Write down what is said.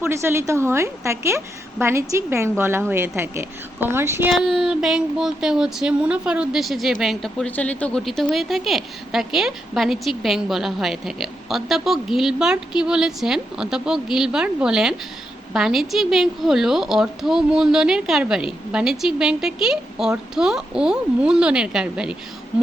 পরিচালিত হয় তাকে বাণিজ্যিক ব্যাংক বলা হয়ে থাকে। কমার্শিয়াল ব্যাংক বলতে হচ্ছে মুনাফার উদ্দেশ্যে যে ব্যাংকটা পরিচালিত গঠিত হয়ে থাকে তাকে বাণিজ্যিক ব্যাংক বলা হয়ে থাকে। অধ্যাপক গিলবার্ট কি বলেছেন? অধ্যাপক গিলবার্ট বলেন, বাণিজ্যিক ব্যাংক হলো অর্থ ও মূলধনের কারবারি। বাণিজ্যিক ব্যাংকটা কি? অর্থ ও মূলধনের কারবারি।